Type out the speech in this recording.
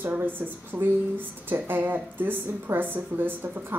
Service is pleased to add this impressive list of accomplishments.